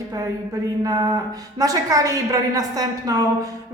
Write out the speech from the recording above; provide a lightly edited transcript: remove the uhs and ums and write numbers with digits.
I narzekali, brali następną.